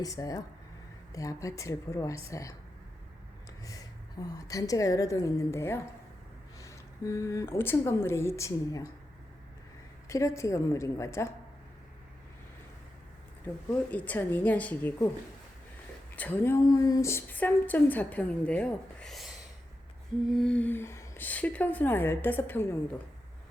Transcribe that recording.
있어요. 네, 아파트를 보러 왔어요. 단지가 여러 동 있는데요. 5층 건물의 2층이에요. 피로티 건물인 거죠. 그리고 2002년식이고 전용은 13.4평인데요. 실평수는 한 15평 정도.